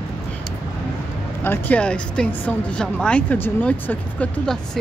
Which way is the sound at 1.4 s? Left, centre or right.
Left.